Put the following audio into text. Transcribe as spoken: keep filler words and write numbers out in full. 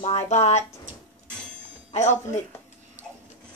My bot. I opened it.